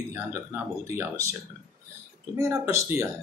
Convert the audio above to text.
ध्यान रखना बहुत ही आवश्यक है। तो मेरा प्रश्न यह है।